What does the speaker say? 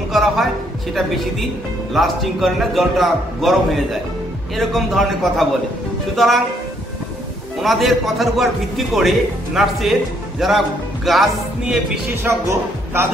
করা হয় সেটা বেশি দিন লাস্টিং করে না, জলটা গরম হয়ে যায়, এরকম ধরনের কথা বলে। সুতরাং ওনাদের কথার উপর ভিত্তি করে নার্সের যারা গাছ নিয়ে বিশেষজ্ঞ তাদের।